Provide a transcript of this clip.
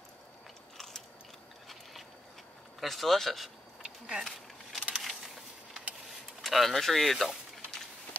It's delicious. Good. Alright, make sure you eat it though.